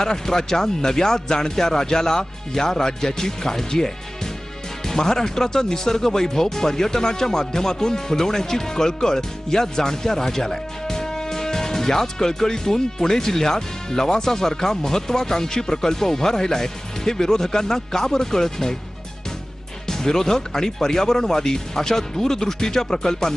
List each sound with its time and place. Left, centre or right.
0.0 s speech: centre
19.9 s speech: centre